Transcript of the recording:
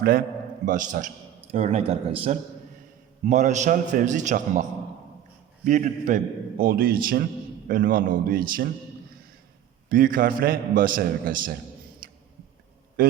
Başlar. Örnek arkadaşlar. Maraşal Fevzi Çakmak. Bir rütbe olduğu için, ünvan olduğu için büyük harfle başlar arkadaşlar.